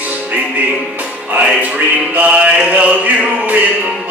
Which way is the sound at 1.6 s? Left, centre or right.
Right.